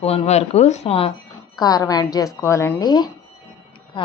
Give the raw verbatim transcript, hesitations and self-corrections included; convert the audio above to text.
Spoon వరకు కారం add చేసుకోవాలండి.